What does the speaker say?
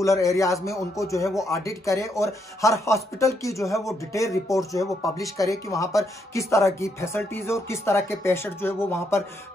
Areas में उनको जो है वो ऑडिट करे और हर हॉस्पिटल की जो है वो डिटेल रिपोर्ट जो है वो पब्लिश करे कि वहाँ पर किस तरह की फैसिलिटीज़ और किस तरह के पेशेंट जो है वो वहाँ पर।